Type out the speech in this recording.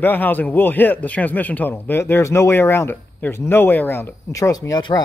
Bellhousing will hit the transmission tunnel. There's no way around it. There's no way around it. And trust me, I tried.